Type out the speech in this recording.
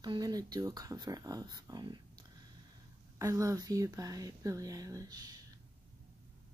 I'm gonna do a cover of I Love You by Billie Eilish.